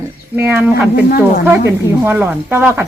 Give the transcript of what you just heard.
แม่นคันเป็นตัวเคยเป็นผีหัวหลอน แต่ว่าคัน